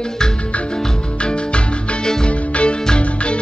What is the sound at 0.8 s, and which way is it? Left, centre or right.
Music, left.